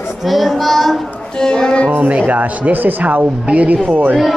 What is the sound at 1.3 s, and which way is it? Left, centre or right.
Speech, centre.